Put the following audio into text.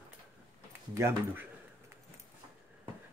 Llámenos.